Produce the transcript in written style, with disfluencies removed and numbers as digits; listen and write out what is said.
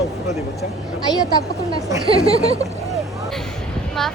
Photo దిగొచ్చా? అయ్యో, తప్పకుండా sir. మా.